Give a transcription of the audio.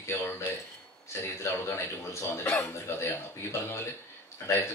അവളുടെ ശരീരത്തിൽ അവൾക്കാണ് ഏറ്റവും കൂടുതൽ സ്വാതന്ത്ര്യം തോന്നുന്നൊരു കഥയാണ്. അപ്പോൾ ഈ പറഞ്ഞ പോലെ 2000.